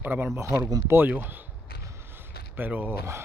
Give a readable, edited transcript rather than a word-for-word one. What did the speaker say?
Compraba a lo mejor algún pollo, pero